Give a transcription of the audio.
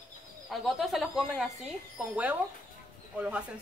Algo otros se los comen así, con huevo, o los hacen.